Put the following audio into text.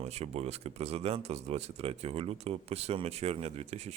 Обов'язки президента з 23 лютого по 7 червня.